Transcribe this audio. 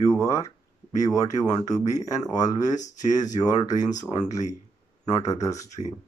You are, be what you want to be, and always chase your dreams only, not others' dream.